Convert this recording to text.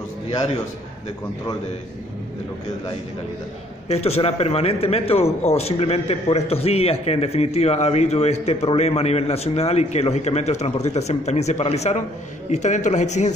Diarios de control de lo que es la ilegalidad. ¿Esto será permanentemente o simplemente por estos días que en definitiva ha habido este problema a nivel nacional y que lógicamente los transportistas también se paralizaron y está dentro de las exigencias?